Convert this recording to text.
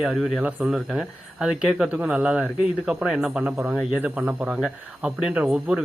அறிவுரையெல்லாம் சொல்லிருக்காங்க. அது கேட்கறதுக்கும் நல்லா தான் இருக்குது. இதுக்கப்புறம் என்ன பண்ண போகிறாங்க, ஏது பண்ண போகிறாங்க அப்படின்ற ஒவ்வொரு.